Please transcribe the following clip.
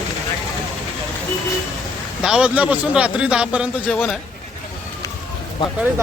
10 वाजल्यापासून रात्री 10पर्यंत जेवण आहे. सकाळी.